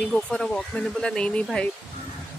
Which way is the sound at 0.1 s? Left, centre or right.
Centre.